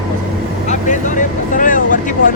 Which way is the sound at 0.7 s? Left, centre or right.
Left.